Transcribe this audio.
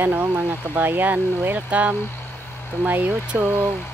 Ano, mga kabayan, welcome to my YouTube.